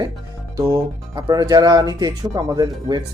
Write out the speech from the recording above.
তো আপনারা যারা নিতে ইচ্ছুক আমাদের ওয়েবসাইট।